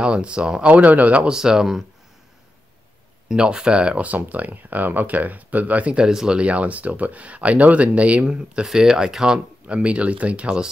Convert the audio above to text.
Allen song. Oh no, that was Not Fair or something. Okay, but I think that is Lily Allen still. But I know the name, The Fear. I can't immediately think how the